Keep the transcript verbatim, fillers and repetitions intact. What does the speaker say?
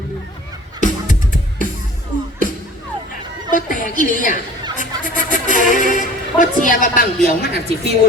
ก็แตกอีหลีอ่ะ ก็เชียร์มาบังเดียวมันอาจสิฟิว